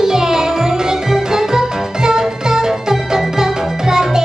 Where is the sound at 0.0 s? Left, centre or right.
Centre.